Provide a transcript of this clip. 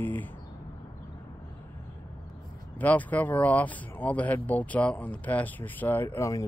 Valve cover off, all the head bolts out on the passenger side, I mean the